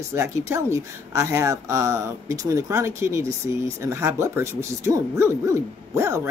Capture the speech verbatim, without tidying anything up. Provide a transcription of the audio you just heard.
I keep telling you, I have, uh, between the chronic kidney disease and the high blood pressure, which is doing really, really well right.